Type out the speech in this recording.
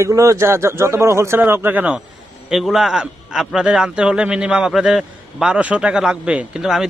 এগুলো যত বড় হোলসেলার হোক না কেন, এগুলা আপনাদের আনতে হলে মিনিমাম আপনাদের 1200 টাকা লাগবে, কিন্তু আমি।